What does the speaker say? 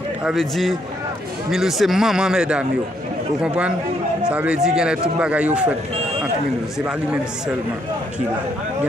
Sa vle di, Milouse se manman medam yo. Ou konprann? Sa vle di genlè tout bagay yo fèt ant Milouse. Se pa li menm sèlman ki la.